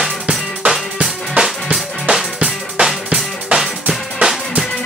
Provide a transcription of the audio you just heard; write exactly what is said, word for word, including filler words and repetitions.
(no speech)